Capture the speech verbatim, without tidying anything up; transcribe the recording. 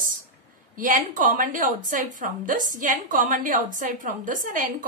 N commonly outside from this, N commonly outside from this, and N.